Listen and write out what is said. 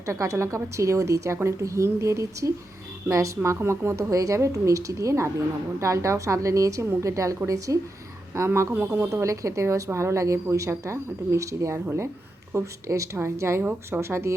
একটা কাঁচা লঙ্কা আবার চিড়েও দিয়েছি। এখন একটু হিং দিয়ে দিচ্ছি, ব্যাস মাখো মাখো মতো হয়ে যাবে। একটু মিষ্টি দিয়ে নামিয়ে নেবো। ডালটাও সাঁতলে নিয়েছি, মুগের ডাল করেছি। মাখো মাখো মতো হলে খেতে বেশ ভালো লাগে। পুঁই শাকটা একটু মিষ্টি দেওয়ার হলে খুব টেস্ট হয়। যাই হোক, শসা দিয়ে।